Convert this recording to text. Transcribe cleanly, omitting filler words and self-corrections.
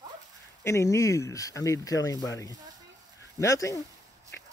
Any news I need to tell anybody? Nothing?